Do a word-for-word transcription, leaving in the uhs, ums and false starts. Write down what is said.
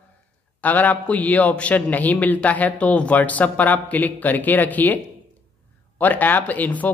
अगर आपको ये ऑप्शन नहीं मिलता है तो व्हाट्सएप पर आप क्लिक करके रखिए और ऐप इन्फो।